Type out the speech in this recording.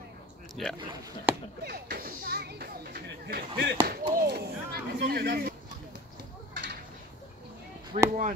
Yeah. Hit it, hit it. 3-1.